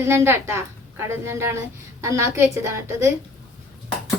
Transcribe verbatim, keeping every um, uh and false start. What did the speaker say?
ഞണ്ടാട്ടാ, കടൽ ഞണ്ടാണ്, നന്നാക്കി വെച്ചതാണ് കേട്ടത്.